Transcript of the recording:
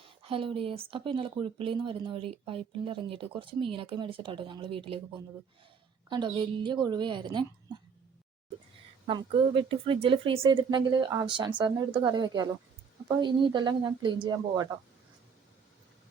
Hello dears, അപ്പോൾ ഇന്നലെ കുഴുപ്പള്ളിയിൽ നിന്ന് വരുന്ന വഴി പൈപ്പിൽ ഇറങ്ങിയിട്ട് കുറച്ച് മീനൊക്കെ മേടിച്ചിട്ടാട്ടോ ഞങ്ങൾ വീട്ടിലേക്ക് പോകുന്നത്. കണ്ടോ, വലിയ കൊഴുവയായിരുന്നേ. നമുക്ക് വെട്ടി ഫ്രിഡ്ജിൽ ഫ്രീസ് ചെയ്തിട്ടുണ്ടെങ്കിൽ ആവശ്യാനുസരണം എടുത്ത് കറി വെക്കാമല്ലോ. അപ്പോൾ ഇനി ഇതെല്ലാം ഞാൻ ക്ലീൻ ചെയ്യാൻ പോവാട്ടോ.